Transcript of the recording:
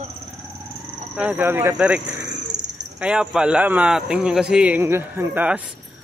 Ah, grabe katarik. Kaya pala, mating kasi ang taas.